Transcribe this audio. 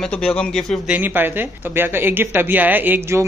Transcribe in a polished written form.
मैं तो भैया को हम गिफ्ट विफ्ट दे नहीं पाए थे, तो भैया का एक गिफ्ट अभी आया, एक जो।